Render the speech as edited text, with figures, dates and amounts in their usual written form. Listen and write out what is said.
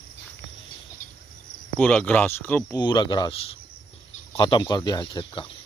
पूरा ग्रास खत्म कर दिया है खेत का।